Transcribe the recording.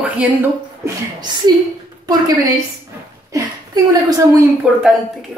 Cogiendo. Sí, porque veréis, tengo una cosa muy importante que